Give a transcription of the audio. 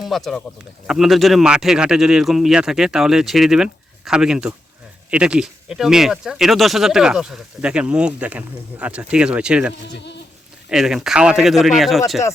লম্বা চড়া কত দেখেন। আপনাদের যদি মাঠে ঘাটে যদি এরকম ইয়া থাকে তাহলে ছেড়ে দেবেন, খাবে কিন্তু। এটা কি মেয়ে? এটাও মেয়ে বাচ্চা। এটাও 10,000 টাকা। 10,000 টাকা। দেখেন মুখ দেখেন। আচ্ছা ঠিক আছে ভাই, ছেড়ে দেন। এই দেখেন খাওয়া থেকে ধরে নিয়ে আসা হচ্ছে। বাচ্চা।